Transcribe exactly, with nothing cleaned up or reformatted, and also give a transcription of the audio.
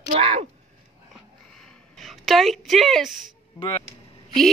Take this! Bruh.